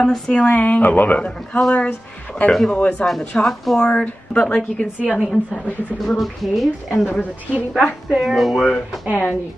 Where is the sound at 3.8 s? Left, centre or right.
Left.